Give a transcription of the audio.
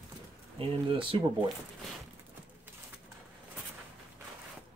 And Superboy.